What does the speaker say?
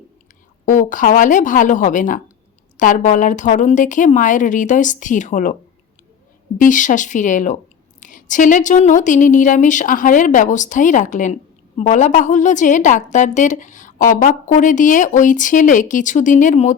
ও খাওয়ালে ভালো হবে না। তার বলার ধরন দেখে মায়ের হৃদয় স্থির হলো, বিশ্বাস ফিরে এলো। ছেলের জন্য তিনি নিরামিষ আহারের ব্যবস্থাই রাখলেন। বলা বাহুল্য যে ডাক্তারদের অবাক করে দিয়ে ওই ছেলে কিছুদিনের মধ্যে।